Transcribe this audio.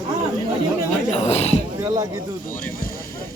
પેલા કીધું.